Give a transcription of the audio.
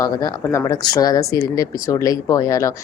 സ്വാഗതം. അപ്പം നമ്മുടെ കൃഷ്ണഗാഥ സീരിയലിന്റെ എപ്പിസോഡിലേക്ക് പോയാലോ.